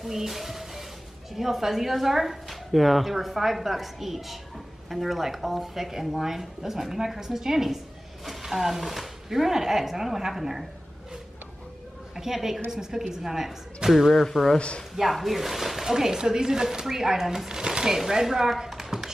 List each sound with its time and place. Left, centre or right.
0.0 s a woman's voice: centre
12.2 s a woman's voice: centre
18.7 s a sound: centre